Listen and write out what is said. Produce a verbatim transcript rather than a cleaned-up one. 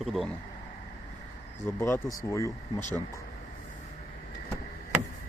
Кордону. Забрати свою машинку.